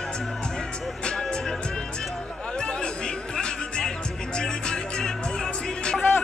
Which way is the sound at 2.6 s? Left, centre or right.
Centre.